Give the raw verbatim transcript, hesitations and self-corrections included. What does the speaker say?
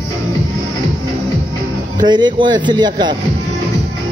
Kairė koja atsilieka.